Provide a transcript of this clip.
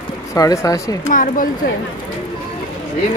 650. मार्बलचं आहे.